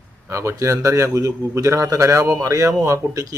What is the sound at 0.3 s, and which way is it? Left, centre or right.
A man's voice, right.